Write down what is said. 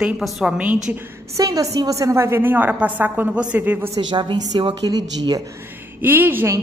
Tempo, a sua mente. Sendo assim, você não vai ver nem a hora passar. Quando você vê, você já venceu aquele dia. E, gente,